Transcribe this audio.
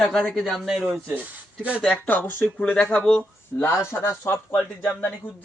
টাকা থেকে জামদানি রয়েছে, ঠিক আছে? তো একটা অবশ্যই খুলে দেখাবো। লাল সাদা সব কোয়ালিটির জামদানি খুঁজছে।